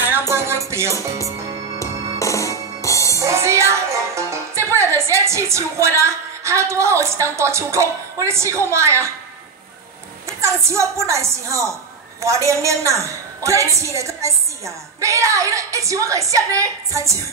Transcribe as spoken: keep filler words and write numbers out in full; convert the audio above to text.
咱无阮平。是啊，这本来就是爱试树法啊，啊拄好有一丛大树空，我咧试看觅啊。彼丛树仔本来是吼活灵灵啦，去试咧，阁爱死啊！袂啦，伊咧一树仔会闪呢。亲像。